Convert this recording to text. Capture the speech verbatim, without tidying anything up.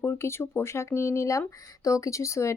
কিছু পোশাক নিয়ে নিলাম, তো কিছু সোয়েটার।